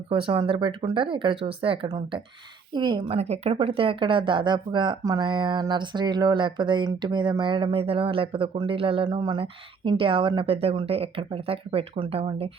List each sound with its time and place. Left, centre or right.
0.1 s speech: right